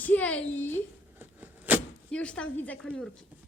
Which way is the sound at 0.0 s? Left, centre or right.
Centre.